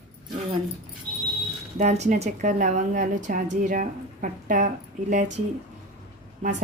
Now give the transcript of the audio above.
ఇవ్వండి దాల్చిన చెక్క, లవంగాలు, షాజీరా, పట్ట, ఇలాచి.